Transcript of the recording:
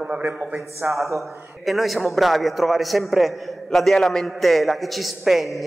Come avremmo pensato. E noi siamo bravi a trovare sempre la dea lamentela che ci spegne.